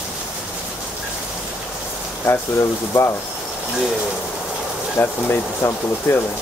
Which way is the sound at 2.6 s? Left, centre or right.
Left.